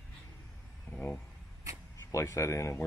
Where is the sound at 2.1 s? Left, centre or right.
Left.